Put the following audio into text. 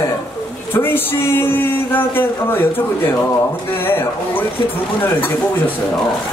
조이 씨가 한번 여쭤볼게요. 근데 왜 이렇게 두 분을 이렇게 뽑으셨어요?